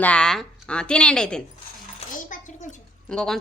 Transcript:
తినేయండి అయితే. పచ్చడి కొంచెం. ఇంకో.